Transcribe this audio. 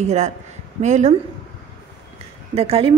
மேலும் இந்த களிமண்.